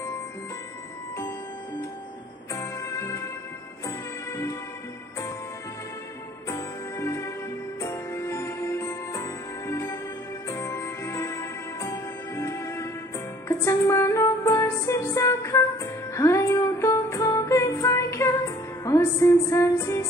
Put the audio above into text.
Kwchangma nokbar sibjakha, hayung tongthogwi phaikha, o swngchar.